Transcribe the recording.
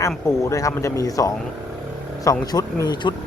ามปูด้วยครับ มันจะมีสองชุดมีชุด